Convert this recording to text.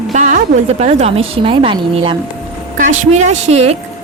বা বলতে পারো দমের সিমাই বানিয়ে নিলাম। কাশ্মীরা শেখ।